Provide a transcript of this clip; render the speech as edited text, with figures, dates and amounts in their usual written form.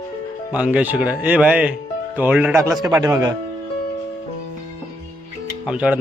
मंगेश इकडे. ए भाई, तो होल्डर टाकलास का पाठीमागं? आमच्याकडे.